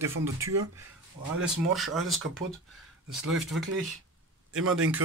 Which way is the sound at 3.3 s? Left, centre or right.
Centre.